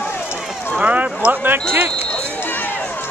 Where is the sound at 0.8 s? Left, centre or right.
Right.